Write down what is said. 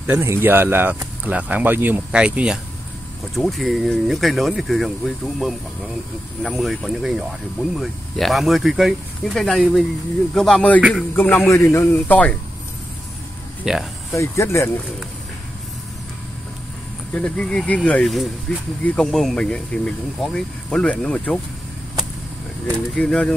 Đến hiện giờ là khoảng bao nhiêu một cây chú nhỉ? Của chú thì những cây lớn thì thường thường chú bơm khoảng 50, còn những cây nhỏ thì 40, 30 tùy cây. Những cây này mình cơ 30 chứ cơ 50 thì nó to. Dạ. Cây chết liền. Cho nên cái công bơm mình ấy, thì mình cũng có cái huấn luyện nó một chút. Chứ nó.